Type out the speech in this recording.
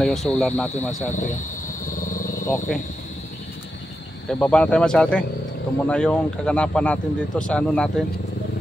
Yung solar natin, mga ate. Okay. Okay, baba na tayo, mga ate. Ito muna yung kaganapan natin dito sa ano natin.